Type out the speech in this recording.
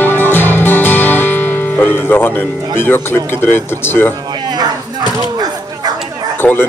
Weil da habe ich einen Videoclip gedreht dazu. Colin.